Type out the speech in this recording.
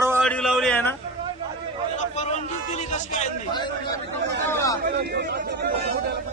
आडवी लावली आहे ना. परवानगीच दिली कशी काय?